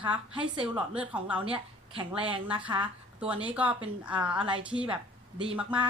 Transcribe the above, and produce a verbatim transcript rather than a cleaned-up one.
คะให้เซลล์หลอดเลือดของเราเนี่ยแข็งแรงนะคะ ตัวนี้ก็เป็นอะไรที่แบบดีมากๆ